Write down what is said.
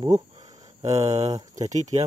Jadi dia